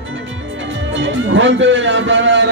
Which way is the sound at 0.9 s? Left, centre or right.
Right.